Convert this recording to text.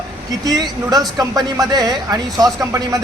किती नूडल्स कंपनीमध्ये आणि सॉस कंपनीमध्ये?